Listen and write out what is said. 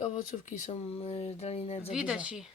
Owocówki są dla niej nawet za duże. Widać.